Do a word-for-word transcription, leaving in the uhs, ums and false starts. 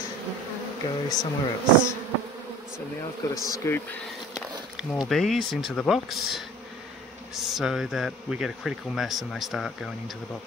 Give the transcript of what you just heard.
Go somewhere else. So now I've got to scoop more bees into the box so that we get a critical mass and they start going into the box.